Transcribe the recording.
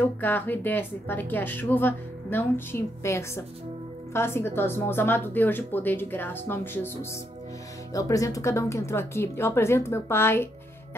Carro e desce para que a chuva não te impeça. Fala assim com as tuas mãos, amado Deus de poder e de graça, em nome de Jesus. Eu apresento cada um que entrou aqui. Eu apresento, meu Pai,